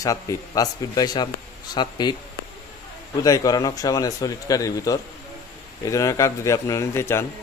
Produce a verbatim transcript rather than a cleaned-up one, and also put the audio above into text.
সাত ফিট, পাঁচ feet by সাত ফিট, খোদাই করা নকশা, মানে সলিড কাঠের ভিতর। এই ধরনের কাঠ যদি আপনারা নিতে চান।